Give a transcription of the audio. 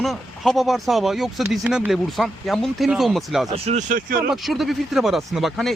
Hava varsa hava, yoksa dizine bile vursan yani bunun temiz olması lazım. Ha, şunu söküyorum. Ha, bak şurada bir filtre var aslında bak. Hani.